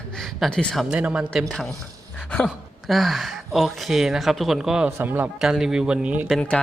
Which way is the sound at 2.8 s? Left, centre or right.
Centre.